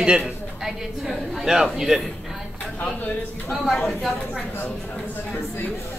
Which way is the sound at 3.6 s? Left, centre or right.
Centre.